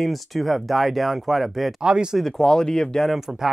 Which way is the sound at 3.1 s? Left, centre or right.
Centre.